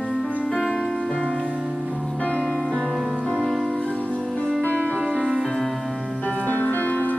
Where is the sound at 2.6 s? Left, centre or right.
Centre.